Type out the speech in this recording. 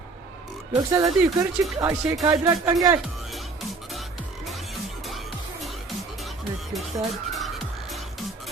Göksel hadi yukarı çık. Ay şey kaydıraktan gel. Evet Göksel.